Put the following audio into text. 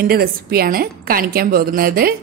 റെസിപ്പിയാണ് കാണിക്കാൻ പോകുന്നത്.